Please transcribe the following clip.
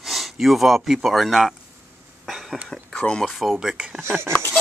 You of all people are not chromophobic.